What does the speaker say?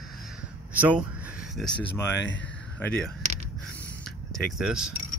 So this is my idea. Take this.